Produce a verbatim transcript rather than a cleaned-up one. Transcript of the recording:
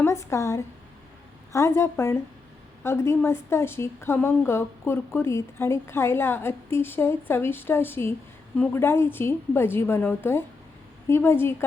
नमस्कार, आज आपण अगदी मस्त अशी खमंग, कुरकुरीत आणि खायला अतिशय चविष्ट अशी मुगडाळीची भजी बनवतोय. ही भजी.